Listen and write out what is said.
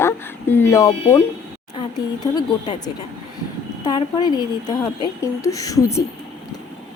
লবণ আর দিয়ে দিতে হবে গোটা জিরা। তারপরে দিয়ে দিতে হবে কিন্তু সুজি।